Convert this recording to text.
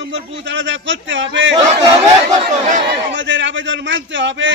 নম্বর booth আলাদা করতে হবে, আমাদের আবেদন মানতে হবে।